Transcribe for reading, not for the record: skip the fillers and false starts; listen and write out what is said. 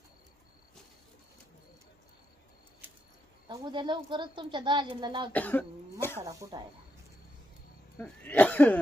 तर उद्या लवकरच तुमच्या दाजींना लावते मसाला कुटायला.